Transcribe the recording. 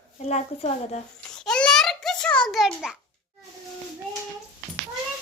എല്ലാവർക്കും സ്വാഗതം. എല്ലാവർക്കും സ്വാഗതം.